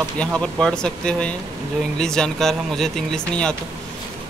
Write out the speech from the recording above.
आप यहाँ पर पढ़ सकते हो, जो इंग्लिश जानकार है, मुझे तो इंग्लिश नहीं आता।